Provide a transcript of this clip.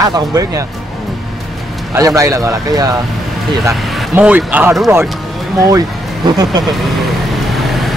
Tao không biết nha. Ở trong đây là gọi là cái gì ta? Mui. À đúng rồi, mui.